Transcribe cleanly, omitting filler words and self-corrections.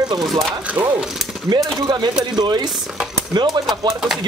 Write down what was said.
Vamos lá. Oh, primeiro julgamento ali, 2. Não foi pra fora, conseguiu.